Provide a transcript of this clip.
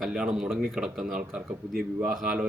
കല്യാണം മുടങ്ങിക്കിടക്കുന്ന ആൾക്കാർക്ക് പുതിയ വിവാഹാലോചന.